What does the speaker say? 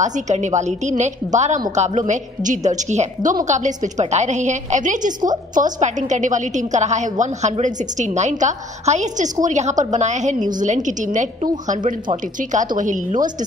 करने वाली टीम ने 12 मुकाबलों में जीत दर्ज की है। 2 मुकाबले इस पिच पर टाई रहे हैं। Average score first batting करने वाली टीम का रहा है 169 का। हाईएस्ट स्कोर यहां पर बनाया है न्यूजीलैंड की टीम ने 243 का, तो वहीं लोएस्ट